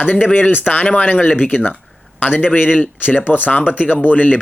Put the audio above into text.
അതിന്റെ പേരിൽ സ്ഥാനമാനങ്ങൾ ലഭിക്കുന്ന, അതിന്റെ പേരിൽ ചിലപ്പോൾ സാമ്പത്തികം പോലും.